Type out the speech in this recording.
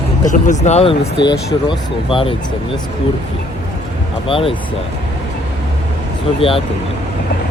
Щоб ви знали, настоящий розсол вариться не з курки, а вариться з говядини.